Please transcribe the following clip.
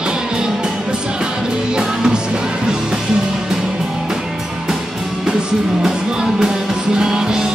No sabríamos qué hacer si nos volvemos a ver.